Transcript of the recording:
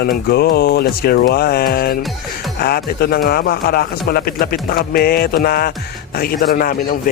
Ng go, let's get one. At ito na nga mga karakas, malapit-lapit na kami. Ito na, nakikita na namin ang